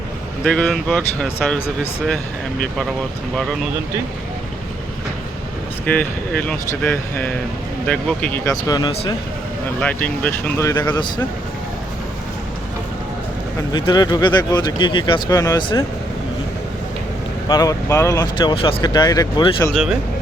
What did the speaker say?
দীর্ঘদিন পর সার্ভিসে ফিরছে এমবি পারাবত 12 নৌযানটি। আজকে এই লঞ্চটিতে দেখবো কি কি কাজ করানো হয়েছে। লাইটিং বেশ সুন্দরই দেখা যাচ্ছে। এখন ভিতরে ঢুকে দেখবো যে কি কি কাজ করানো হয়েছে। পারাবত 12 লঞ্চটি অবশ্য আজকে ডাইরেক্ট বরিশাল যাবে।